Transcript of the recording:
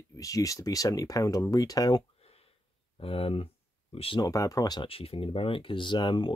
It was used to be £70 on retail, which is not a bad price actually, thinking about it, because what